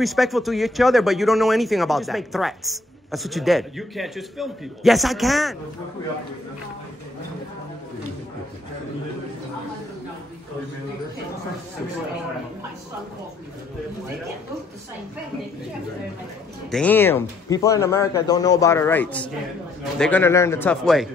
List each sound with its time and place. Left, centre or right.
0.0 s speech: centre
16.7 s speech: centre